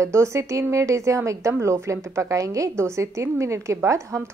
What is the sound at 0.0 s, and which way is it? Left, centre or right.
A woman's voice, right.